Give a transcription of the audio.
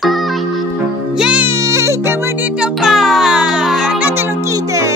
¡Yay! ¡Qué bonito pan! ¡No te lo quites!